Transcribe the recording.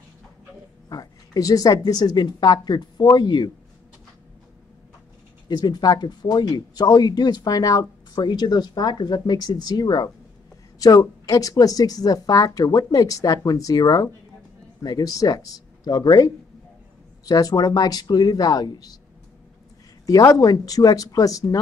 All right. It's just that this has been factored for you. It's been factored for you. So all you do is find out for each of those factors what makes it 0. So x plus 6 is a factor. What makes that one 0? Negative 6. You all agree? So that's one of my excluded values. The other one, 2x plus 9.